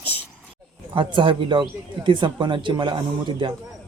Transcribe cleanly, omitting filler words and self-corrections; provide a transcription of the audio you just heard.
आजचा हा व्लॉग इथे संपवण्याची मला अनुमती द्या.